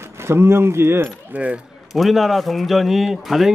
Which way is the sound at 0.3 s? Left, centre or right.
Right.